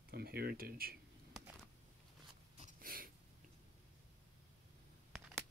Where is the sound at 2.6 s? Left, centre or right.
Right.